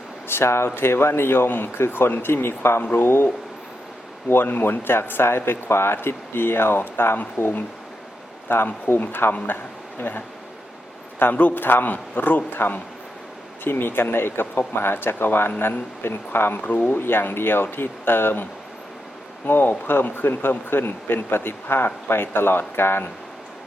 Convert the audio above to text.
ชาวเทวนิยมคือคนที่มีความรู้ วนหมุนจากซ้ายไปขวาทิศเดียวตามภูมิธรรมนะฮะใช่ไหมฮะ ตามรูปธรรม ที่มีกันในเอกภพมหาจักรวาลนั้นเป็นความรู้อย่างเดียวที่เติม โง่เพิ่มขึ้นเพิ่มขึ้นเป็นปฏิภาคไปตลอดกาล